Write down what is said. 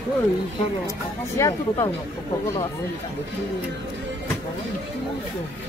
지하국밥 먹으러 왔습니다.